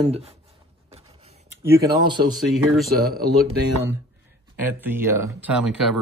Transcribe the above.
And you can also see, here's a look down at the timing cover.